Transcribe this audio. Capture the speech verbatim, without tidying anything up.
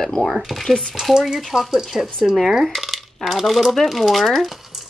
Bit more. Just pour your chocolate chips in there. Add a little bit more.